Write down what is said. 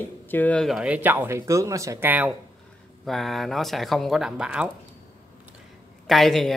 Chứ gửi chậu thì cước nó sẽ cao và nó sẽ không có đảm bảo. Cây thì.